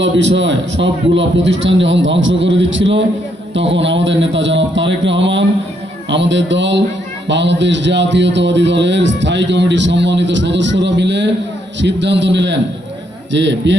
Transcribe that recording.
বিষয় সবগুলো প্রতিষ্ঠান যখন ধ্বংস করে দিচ্ছিল, তখন আমাদের নেতা জনাব তারেক রহমান, আমাদের দল বাংলাদেশ জাতীয়তাবাদী দলের স্থায়ী কমিটির সম্মানিত সদস্যরা মিলে সিদ্ধান্ত নিলেন যে।